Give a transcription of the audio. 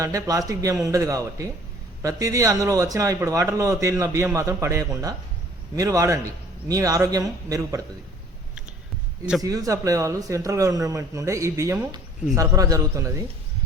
అంటే ప్లాస్టిక్ బియ్యం ఉండదు కాబట్టి ప్రతిదీ అందులో వచ్చిన ఇప్పుడు వాటర్లో తేలిన బియ్యం మాత్రం పడేయకుండా మీరు వాడండి, మీ ఆరోగ్యం మెరుగుపడుతుంది. ఇది సివిల్ సప్లై వాళ్ళు సెంట్రల్ గవర్నమెంట్ నుండే ఈ బియ్యము సరఫరా జరుగుతున్నది.